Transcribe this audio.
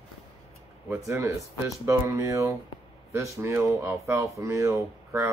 What's in it is fish bone meal, fish meal, alfalfa meal, crab